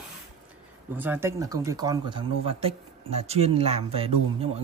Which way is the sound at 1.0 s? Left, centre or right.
Centre.